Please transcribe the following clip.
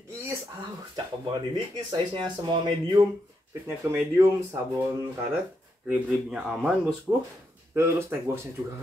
Dickies, cakep banget ini Dickies, size-nya semua medium, fitnya ke medium, sablon karet, rib-ribnya aman bosku. Terus tag bosnya juga.